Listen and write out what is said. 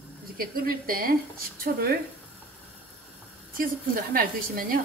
이렇게 끓일 때 식초를 티스푼을 하나를 드시면요.